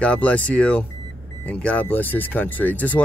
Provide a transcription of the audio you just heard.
God bless you, and God bless this country. Just want